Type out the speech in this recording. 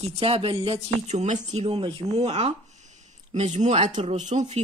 الكتابة التي تمثل مجموعة الرسوم في.